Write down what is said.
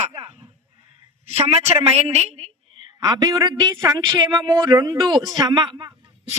సంవత్సరం అయింది. అభివృద్ధి సంక్షేమము రెండు.